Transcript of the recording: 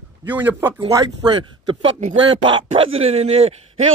You and your fucking white friend, the fucking grandpa president in there. He